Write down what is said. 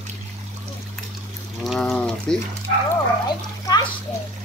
Ah, see? Oh, I touched it.